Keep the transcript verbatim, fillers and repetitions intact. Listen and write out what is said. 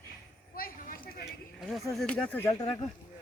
আচ্ছা আচ্ছা, এদিকে আচ্ছা, জালটা রাখো।